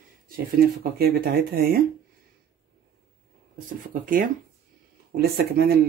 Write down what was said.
شايفين الفقاقيع بتاعتها اهي، بس الفقاقيع، ولسه كمان.